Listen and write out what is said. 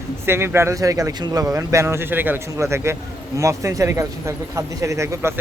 Semi bridal sari কালেকশনগুলো পাবেন, বেনারসি শাড়ি কালেকশনগুলো থাকবে, মসলিন শাড়ি কালেকশন থাকবে, খাদ্য শাড়ি থাকবে, প্লাস।